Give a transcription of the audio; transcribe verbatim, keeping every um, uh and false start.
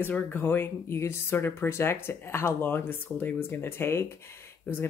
Were going, you could just sort of project how long the school day was gonna take. It was gonna